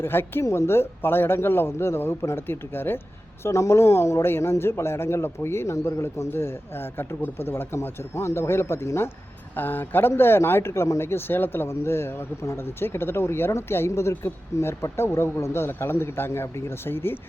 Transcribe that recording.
ஹக்கீம் வந்து பல இடங்களில் வந்து அந்த வகுப்பு நடத்திட்டு இருக்காரு. ஸோ நம்மளும் அவங்களோட இணைஞ்சு பல இடங்களில் போய் நண்பர்களுக்கு வந்து கற்றுக் கொடுப்பது வழக்கமாக வச்சுருக்கோம். அந்த வகையில் பார்த்திங்கன்னா கடந்த ஞாயிற்றுக்கிழமை அன்னைக்கு சேலத்தில் வந்து வகுப்பு நடந்துச்சு. கிட்டத்தட்ட ஒரு 250ற்கு மேற்பட்ட உறவுகள் வந்து அதில் கலந்துக்கிட்டாங்க அப்படிங்கிற செய்தி.